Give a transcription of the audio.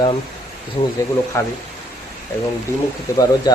কিশমিশ এগুলো খাবে এবং ডিমও খেতে পারো।